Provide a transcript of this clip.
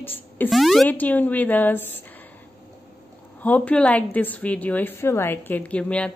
Stay tuned with us. Hope you like this video. If you like it, give me a